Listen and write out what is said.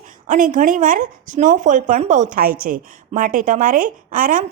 અને ઘણીવાર સ્નોફોલ પણ બહુ થાય છે, માટે તમારે આરામ.